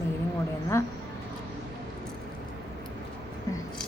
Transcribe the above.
നീരും കൂടി ഒന്ന്.